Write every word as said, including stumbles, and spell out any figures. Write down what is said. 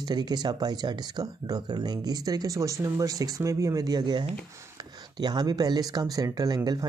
इस तरीके से आप पाई चार्ट इसका ड्रॉ कर लेंगे। इस तरीके से question number six में भी हमें दिया गया है। तो यहाँ भी पहले इसका हम सेंट्रल एंगल।